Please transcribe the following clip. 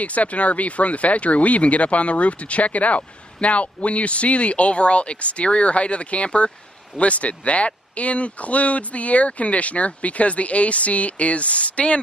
Accept an RV from the factory, we even get up on the roof to check it out. Now, when you see the overall exterior height of the camper listed, that includes the air conditioner because the AC is standard.